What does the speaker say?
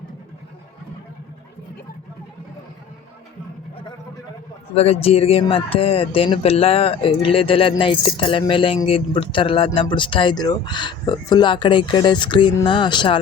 ಇವಾಗ ಜೀರಿಗೆ ಮತ್ತು ಅದೇನು ಬೆಲ್ಲ ವೀಳ್ಯದೆಲೆ ಅದನ್ನ ಇಟ್ಟು ತಲೆ ಮೇಲೆ ಹಿಂಗೆ ಇದು ಬಿಡ್ತಾರಲ್ಲ, ಅದನ್ನ ಬಿಡಿಸ್ತಾ ಇದ್ರು. ಫುಲ್ ಆ ಕಡೆ ಈ ಕಡೆ ಸ್ಕ್ರೀನ್ನ ಶಾಲ್.